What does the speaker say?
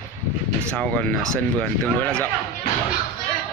Sau còn sân vườn tương đối là rộng.